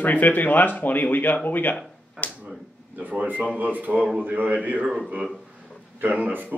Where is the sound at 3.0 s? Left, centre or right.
Right.